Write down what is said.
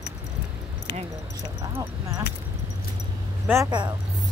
And go chill out now. Back out.